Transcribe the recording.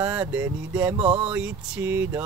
誰にでも一度。